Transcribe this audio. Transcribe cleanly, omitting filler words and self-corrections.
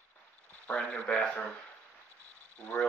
Brand new bathroom. Really.